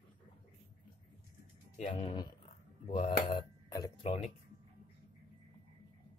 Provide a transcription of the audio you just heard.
Yang buat elektronik.